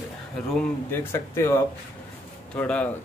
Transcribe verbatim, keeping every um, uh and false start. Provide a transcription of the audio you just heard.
Room देख सकते हो आप, थोड़ा।